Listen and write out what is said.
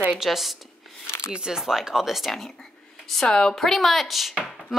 Just uses like all this down here. So pretty much.